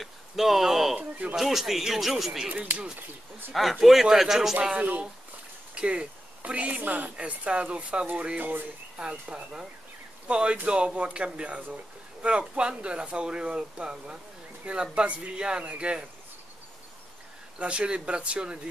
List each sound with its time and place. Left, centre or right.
0.0 s a sound: centre
1.3 s speech: centre
2.5 s speech: right
3.8 s speech: centre
4.7 s speech: right
5.8 s speech: right
7.2 s speech: right
8.9 s speech: right
17.6 s speech: right